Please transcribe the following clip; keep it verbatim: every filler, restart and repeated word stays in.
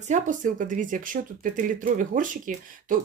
Ця посилка, дивіться, якщо тут п'ятилітрові горщики, то